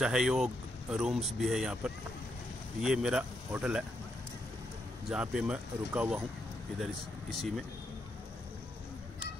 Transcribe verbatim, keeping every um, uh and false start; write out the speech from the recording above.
सहयोग रूम्स भी है यहाँ पर। ये मेरा होटल है जहाँ पे मैं रुका हुआ हूँ इधर इस, इसी में।